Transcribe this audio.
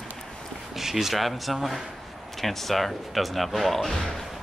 She's driving somewhere. Chances are, doesn't have the wallet.